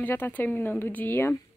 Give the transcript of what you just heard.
Já tá terminando o dia.